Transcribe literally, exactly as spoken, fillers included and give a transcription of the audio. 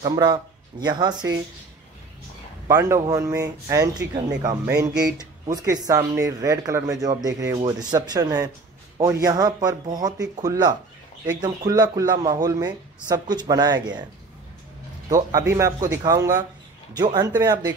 कमरा, यहाँ से पांडव भवन में एंट्री करने का मेन गेट, उसके सामने रेड कलर में जो आप देख रहे हैं वो रिसेप्शन है। और यहाँ पर बहुत ही खुला, एकदम खुला खुला माहौल में सब कुछ बनाया गया है। तो अभी मैं आपको दिखाऊंगा जो अंत में आप देख।